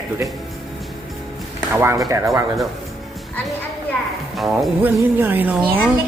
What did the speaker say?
ดูดิ เอาวางเลยแกะแล้ววางเลยลูก อันนี้อันใหญ่ อ๋ออุ้ยอันนี้ใหญ่เหรอ มีอัน